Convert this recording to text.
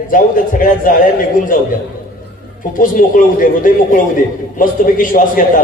जाऊ द्या, सगळ्या जाळ्या निघून जाऊ द्या, फुफ्फुस मोकळं होऊ दे, हृदय मोकळं होऊ दे, मस्तपैकी श्वास घेता.